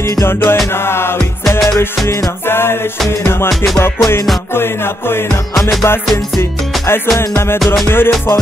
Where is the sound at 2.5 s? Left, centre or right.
Left.